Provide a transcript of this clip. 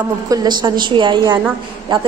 بكلش، راني شوية عيانه.